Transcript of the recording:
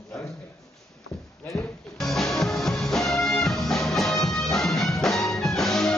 Vale? Medio.